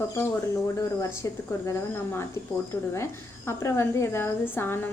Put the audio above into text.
அப்பப்போ ஒரு லோடு ஒரு வருஷத்துக்கு ஒரு தடவை நான் மாற்றி போட்டுவிடுவேன். அப்புறம் வந்து ஏதாவது சாணம்.